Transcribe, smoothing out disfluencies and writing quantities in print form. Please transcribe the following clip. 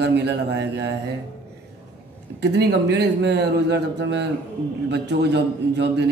मेला लगाया गया है। कितनी कंपनियों ने इसमें रोजगार दफ्तर में बच्चों को जॉब देने?